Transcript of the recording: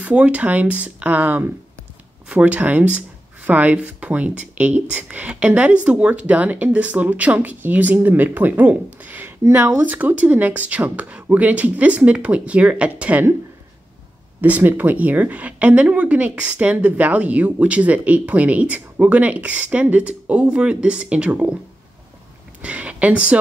4 times 5.8, and that is the work done in this little chunk using the midpoint rule. Now let's go to the next chunk. We're going to take this midpoint here at 10, this midpoint here, and then we're going to extend the value, which is at 8.8. We're going to extend it over this interval. And so